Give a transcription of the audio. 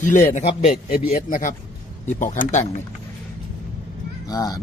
Keyless นะครับเบรก ABS นะครับมีปลอกแขนแต่งนี่